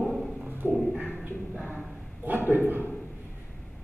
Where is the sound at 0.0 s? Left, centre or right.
Centre.